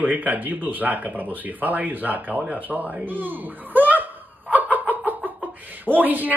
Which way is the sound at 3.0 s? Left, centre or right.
Right.